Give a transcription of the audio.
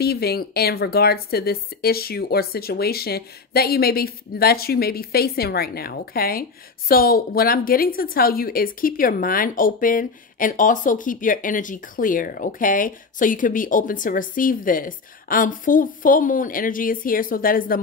Receiving in regards to this issue or situation that you may be facing right now, okay? So what I'm getting to tell you is keep your mind open and also keep your energy clear, okay? So you can be open to receive this. Full moon energy is here, so that is the